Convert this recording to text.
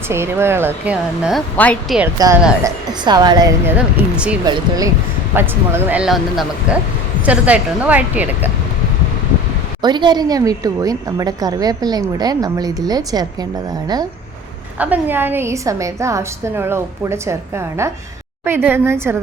ചേരുവകളൊക്കെ ഒന്ന് വഴറ്റിയെടുക്കാവുന്നതാണ്. സവാള അരിഞ്ഞതും ഇഞ്ചിയും വെളുത്തുള്ളിയും പച്ചമുളകും എല്ലാം ഒന്ന് നമുക്ക് ചെറുതായിട്ടൊന്ന് വഴറ്റിയെടുക്കാം. ഒരു കാര്യം ഞാൻ വിട്ടുപോയി, നമ്മുടെ കറിവേപ്പിലയും കൂടെ നമ്മളിതിൽ ചേർക്കേണ്ടതാണ്. അപ്പം ഞാൻ ഈ സമയത്ത് ആവശ്യത്തിനുള്ള ഉപ്പൂടെ ചേർക്കുകയാണ്. അപ്പോൾ ഇതൊന്ന് ചെറുതായിട്ട്.